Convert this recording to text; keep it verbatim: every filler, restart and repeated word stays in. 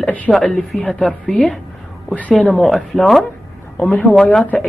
الأشياء اللي فيها ترفيه وسينما وأفلام، ومن هواياته.